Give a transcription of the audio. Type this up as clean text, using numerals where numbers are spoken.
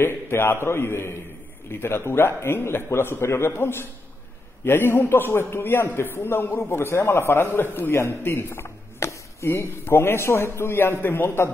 Teatro y de literatura en la Escuela Superior de Ponce. Y allí junto a sus estudiantes funda un grupo que se llama la Farándula Estudiantil. Y con esos estudiantes monta